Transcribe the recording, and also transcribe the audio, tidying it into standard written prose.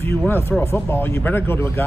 If you want to throw a football, you better go to a guy.